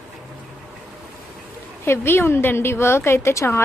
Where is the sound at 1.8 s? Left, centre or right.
Left.